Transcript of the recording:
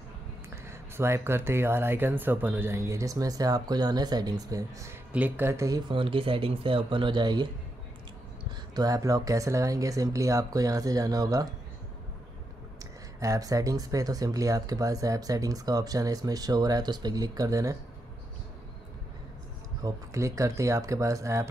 Swipe करते ही all icons open हो जाएंगे, जिसमें से आपको जाना है सेटिंग्स पे। क्लिक करते ही फ़ोन की सेटिंग्स से ओपन हो जाएगी। तो ऐप लॉक कैसे लगाएंगे, सिंपली आपको यहाँ से जाना होगा ऐप सेटिंग्स पे। तो सिंपली आपके पास ऐप सेटिंग्स का ऑप्शन है, इसमें शो हो रहा है तो उस पर क्लिक कर देना है। और क्लिक करते ही आपके पास ऐप